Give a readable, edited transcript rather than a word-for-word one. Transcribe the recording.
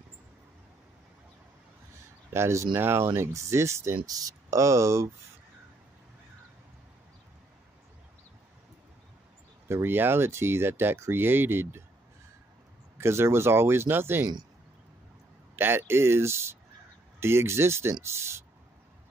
That is now an existence of the reality that that created, because there was always nothing. That is the existence.